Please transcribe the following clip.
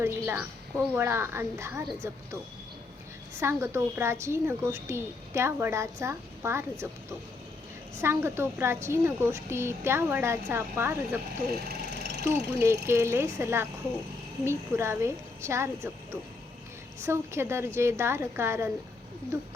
उजळीला कोवळा अंधार जपतो. सांगतो प्राचीन गोष्टी त्या वडाचा पार जपतो. सांगतो प्राचीन गोष्टी त्या वडाचा पार जपतो. तू गुन्हे केलेस लाखो, मी पुरावे चार जपतो. सौख्य दर्जेदार कारण दुःख.